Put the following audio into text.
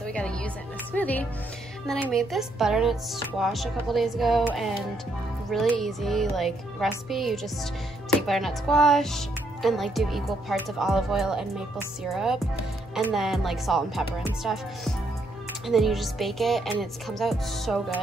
So we gotta use it in a smoothie. And then I made this butternut squash a couple days ago, and really easy like recipe. You just take butternut squash and like do equal parts of olive oil and maple syrup, and then like salt and pepper and stuff. And then you just bake it, and it comes out so good.